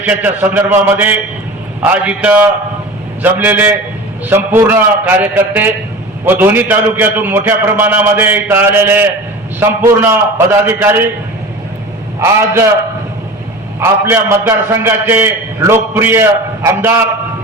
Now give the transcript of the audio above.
पक्षाच्या संदर्भामध्ये आज इथं जमलेले संपूर्ण कार्यकर्ते व दोन्ही तालुक्यातून मोठ्या प्रमाणामध्ये इथं आलेले संपूर्ण पदाधिकारी, आज आपल्या मतदारसंघाचे लोकप्रिय आमदार.